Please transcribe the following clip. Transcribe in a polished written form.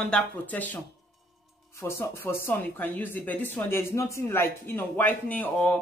Under protection for sun, you can use it. But this one, there is nothing like, you know, whitening or.